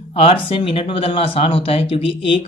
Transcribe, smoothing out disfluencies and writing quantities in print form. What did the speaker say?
hours से minute में बदलना आसान होता है क्योंकि एक